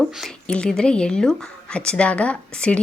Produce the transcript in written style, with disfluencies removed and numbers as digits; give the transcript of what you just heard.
ಇಲ್ದಿದ್ರೆ ಎಳ್ಳು ಹಚ್ಚಿದಾಗ ಸಿಡಿ.